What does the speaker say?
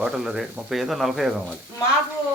హోటల్లో రేటు 35 40 కావాలి. మాకు.